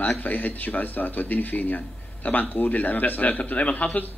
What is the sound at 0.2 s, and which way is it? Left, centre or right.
A man's voice, left.